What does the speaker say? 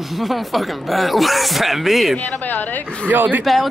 I'm fucking bent. What does that mean? Antibiotics. Yo, You're bent.